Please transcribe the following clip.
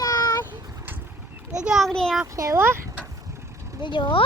જોજો, આગળ નાખશે હો, જોજો.